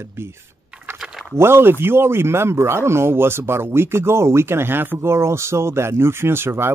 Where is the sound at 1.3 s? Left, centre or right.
Right.